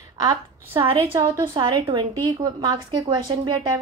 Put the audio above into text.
आप सारे चाहो तो सारे 20 मार्क्स के क्वेश्चन भी अटेम्प्ट।